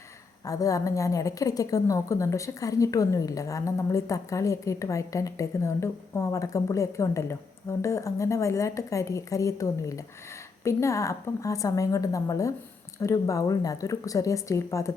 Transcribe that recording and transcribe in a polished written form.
അത് കാരണം ഞാൻ ഇടയ്ക്കിടയ്ക്കൊക്കെ ഒന്ന് നോക്കുന്നുണ്ട്. പക്ഷേ കരിഞ്ഞിട്ടൊന്നുമില്ല. കാരണം നമ്മൾ ഈ തക്കാളിയൊക്കെ ഇട്ട് വഴറ്റാൻ ഇട്ടേക്കുന്നതുകൊണ്ട് വടക്കം പുളിയൊക്കെ ഉണ്ടല്ലോ, അതുകൊണ്ട് അങ്ങനെ വലുതായിട്ട് കരിയത്തൊന്നുമില്ല. പിന്നെ അപ്പം ആ സമയം കൊണ്ട് നമ്മൾ ഒരു ബൗളിനകത്ത്, ഒരു ചെറിയ സ്റ്റീൽ പാത്രത്തിൽ.